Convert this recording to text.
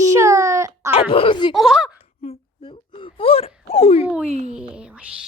Şöyle. Oha. Vur. Uy. Uy.